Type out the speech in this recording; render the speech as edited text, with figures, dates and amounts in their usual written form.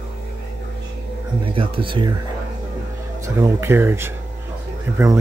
And they got this here. It's like an old carriage. They bring